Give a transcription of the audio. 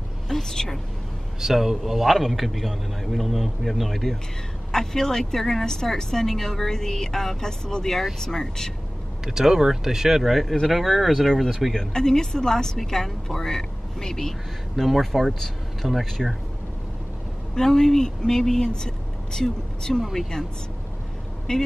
That's true. So a lot of them could be gone tonight. We don't know. We have no idea. I feel like they're going to start sending over the Festival of the Arts merch. It's over. They should, right? Is it over or is it over this weekend? I think it's the last weekend for it, maybe. No more farts till next year. No, maybe in two more weekends. Maybe.